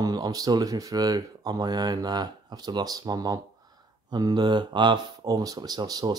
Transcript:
I'm still living through on my own now after the loss of my mum, and I've almost got myself sorted.